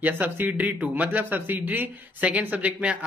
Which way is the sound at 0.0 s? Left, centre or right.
Right.